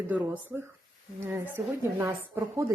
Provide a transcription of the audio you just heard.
Дорослих. Сьогодні в нас проходить.